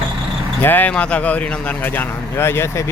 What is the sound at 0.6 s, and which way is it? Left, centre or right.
Speech, left.